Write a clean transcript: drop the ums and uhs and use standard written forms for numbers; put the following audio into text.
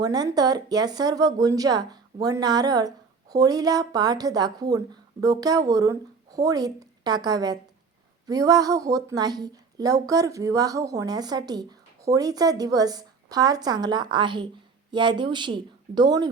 व नंतर या सर्व गुंजा व नारळ होळीला पाठ दाखवून डोक्यावरून होळीत टाकाव्यात. विवाह होत नाही, लवकर विवाह होण्यासाठी होळीचा दिवस फार चांगला आहे. या दिवशी दोन.